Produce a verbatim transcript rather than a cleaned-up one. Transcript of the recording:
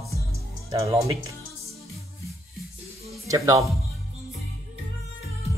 Đây là loa mic chép dom.